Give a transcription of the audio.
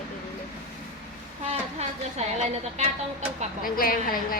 ตัวนี้เลยค่ะ ถ้าจะใส่อะไรในตะกร้าต้องปรับบอก แรงๆค่ะแรงๆ